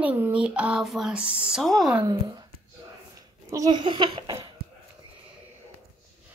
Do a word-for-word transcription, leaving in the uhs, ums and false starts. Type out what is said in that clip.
Me of a song.